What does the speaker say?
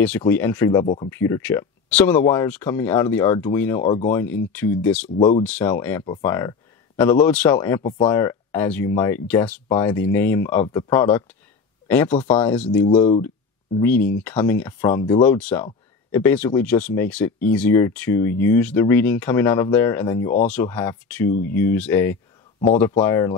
Basically entry-level computer chip. Some of the wires coming out of the Arduino are going into this load cell amplifier. Now the load cell amplifier, as you might guess by the name of the product, amplifies the load reading coming from the load cell. It basically just makes it easier to use the reading coming out of there, and then you also have to use a multiplier and